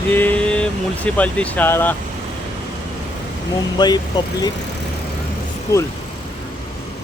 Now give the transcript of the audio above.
ही municipality शाळा, Mumbai public school.